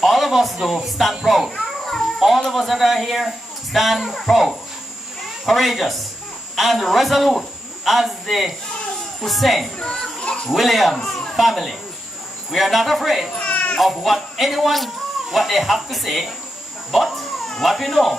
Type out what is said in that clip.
All of us, though, stand proud. All of us that are here stand proud, courageous, and resolute as the Hosein Williams family. We are not afraid of what anyone, what they have to say, but what we know.